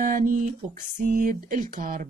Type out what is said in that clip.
ثاني أكسيد الكربون.